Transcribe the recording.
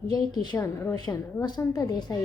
Jai Kishan Roshan, Vasant Desai.